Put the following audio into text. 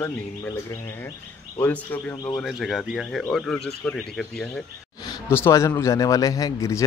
नींद में लग रहे हैं और इसको भी हम लोगों ने जगा दिया है और रोज इसको रेडी कर दिया है। दोस्तों आज हम लोग जाने वाले हैं गिरिजा।